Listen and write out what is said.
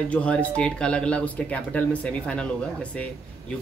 जो हर स्टेट का अलग अलग उसके कैपिटल में सेमीफाइनल होगा, जैसे।